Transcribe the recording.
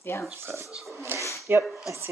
Yeah. Yep, I see.